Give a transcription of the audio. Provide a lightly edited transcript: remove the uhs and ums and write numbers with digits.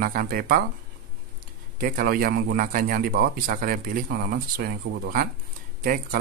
Menggunakan PayPal. Oke, kalau yang menggunakan yang di bawah bisa kalian pilih teman-teman sesuai dengan kebutuhan. Oke,